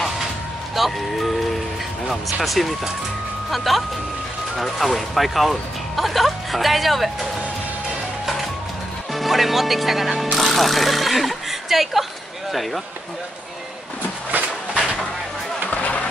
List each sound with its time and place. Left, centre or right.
0.7 s speech: centre
2.4 s speech: centre
9.1 s speech: centre
15.7 s music: left